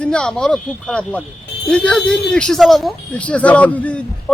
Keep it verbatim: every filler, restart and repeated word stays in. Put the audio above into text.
আমারও খুব খারাপ লাগে। ঈদের দিন রিক্সা চালাবো, রিক্সা চালাবো যদি।